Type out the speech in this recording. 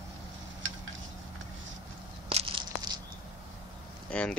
And